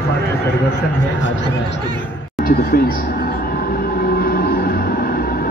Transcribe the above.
परिवर्तन है आज के मैच के लिए। To the fence.